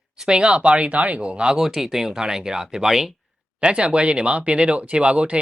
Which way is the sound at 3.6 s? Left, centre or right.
Right.